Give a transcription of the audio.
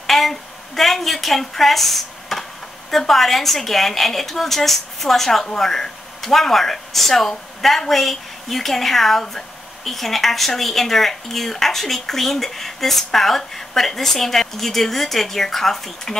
And then you can press the buttons again and it will just flush out water, warm water. So that way you can actually you actually cleaned the spout, but at the same time you diluted your coffee.